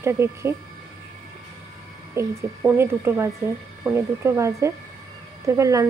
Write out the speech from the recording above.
দেখি, এই যে 1:45 বাজে, 1:45 বাজে। তো এবার লাঞ্চ।